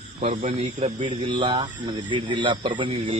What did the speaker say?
परभणी इकडं बीड जिल्हा, म्हणजे बीड जिल्हा, परभणी जिल्हा.